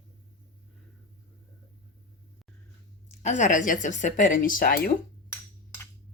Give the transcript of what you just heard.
А зараз я це все перемішаю.